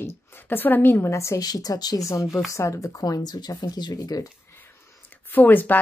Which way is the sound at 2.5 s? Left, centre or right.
Left.